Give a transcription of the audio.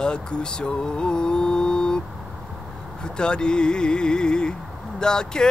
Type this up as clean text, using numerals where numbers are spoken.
白書、二人だけ。